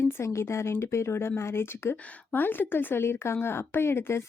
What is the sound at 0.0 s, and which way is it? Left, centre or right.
Speech, left.